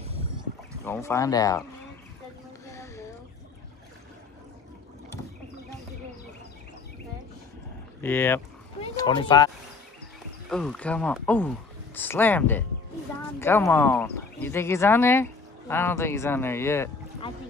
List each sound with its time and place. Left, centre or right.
0.8 s speech: centre
2.6 s a sound: centre
8.0 s speech: centre
10.5 s speech: centre